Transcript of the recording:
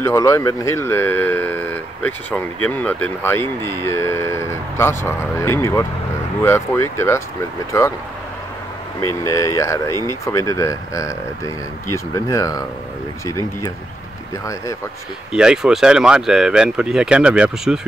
Holde øje med den hele vækstsæsonen igennem, og den har egentlig klaret sig rimelig godt. Nu er frø ikke det værste med tørken, men jeg har da egentlig ikke forventet, at den giver som den her, og jeg kan se, at den giver, det har jeg her faktisk ikke. I har ikke fået særlig meget vand på de her kanter, vi er på Sydfyn.